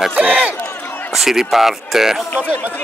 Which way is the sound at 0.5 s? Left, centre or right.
Left.